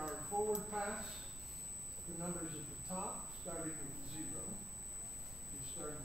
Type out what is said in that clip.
Forward pass, the numbers at the top, starting with 0. You start.